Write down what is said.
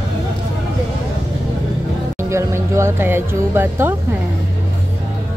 Menjual-menjual kayak jubah toh.